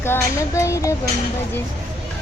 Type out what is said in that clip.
కాలభైరవం భజే.